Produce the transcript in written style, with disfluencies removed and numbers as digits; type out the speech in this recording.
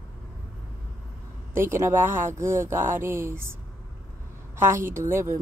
Thinking about how good God is, how he delivered